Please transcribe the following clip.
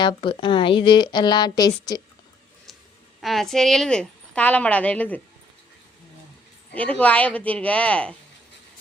ஆப்பு. இது எல்லாம் டெஸ்ட்டு. சரி எழுது, தாளம் படாத எழுது. எதுக்கு வாயை பற்றி இருக்க?